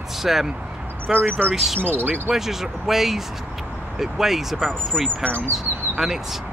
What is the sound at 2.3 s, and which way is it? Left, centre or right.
Speech, centre.